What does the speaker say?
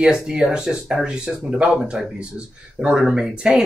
ESD, energy system development type pieces, in order to maintain